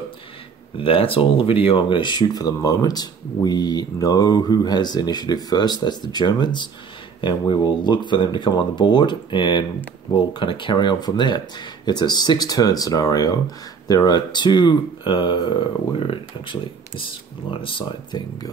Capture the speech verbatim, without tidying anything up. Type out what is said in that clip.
That's all the video I'm gonna shoot for the moment. We know who has the initiative first, that's the Germans, and we will look for them to come on the board, and we'll kind of carry on from there. It's a six-turn scenario. There are two, uh, where actually this line of sight thing